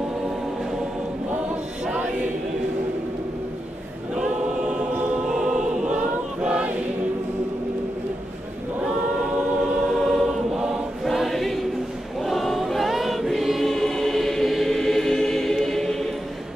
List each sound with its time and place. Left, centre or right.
4.1 s choir: centre
6.4 s choir: right
9.9 s choir: centre